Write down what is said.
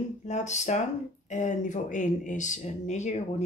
Laten staan. Niveau 1 is €9,99.